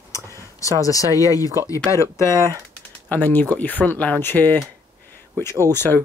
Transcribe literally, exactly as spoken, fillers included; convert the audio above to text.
So as I say, yeah, you've got your bed up there, and then you've got your front lounge here, which also